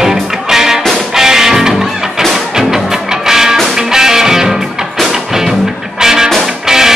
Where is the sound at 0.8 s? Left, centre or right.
Centre.